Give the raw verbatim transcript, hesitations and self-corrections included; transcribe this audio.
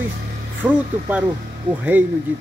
Fruto para o, o reino de